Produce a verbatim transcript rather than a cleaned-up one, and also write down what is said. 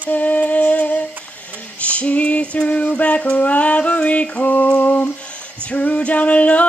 Fair. She threw back her ivory comb, threw down a long.